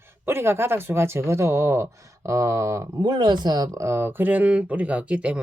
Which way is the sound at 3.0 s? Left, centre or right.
Right.